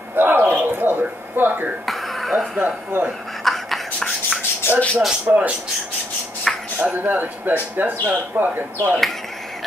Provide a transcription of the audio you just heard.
Oh, motherfucker. That's not funny. That's not funny. I did not expect. That's not fucking funny.